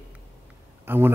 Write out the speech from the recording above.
I want